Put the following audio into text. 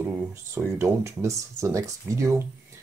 so you don't miss the next video.